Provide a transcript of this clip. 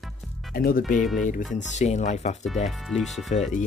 Another Beyblade with insane life after death, Lucifer the